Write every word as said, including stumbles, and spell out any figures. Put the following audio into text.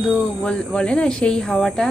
বলে না, সেই হাওয়াটা।